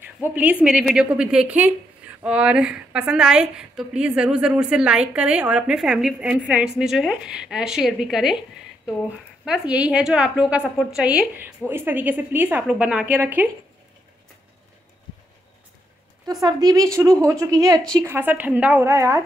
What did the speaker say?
वो प्लीज़ मेरे वीडियो को भी देखें और पसंद आए तो प्लीज़ ज़रूर ज़रूर से लाइक करें और अपने family and friends में जो है शेयर भी करें। तो बस यही है जो आप लोगों का सपोर्ट चाहिए, वो इस तरीके से प्लीज़ आप लोग बना के रखें। तो सर्दी भी शुरू हो चुकी है, अच्छी खासा ठंडा हो रहा है आज।